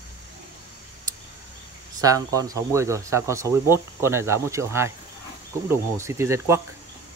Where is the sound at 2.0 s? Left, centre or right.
Centre.